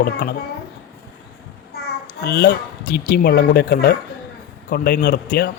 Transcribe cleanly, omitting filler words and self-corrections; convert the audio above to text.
കൊടുക്കണത്. നല്ല തീറ്റയും വെള്ളം കൂടിയൊക്കെ ഉണ്ട്. കൊണ്ടുപോയി നിർത്തിയ.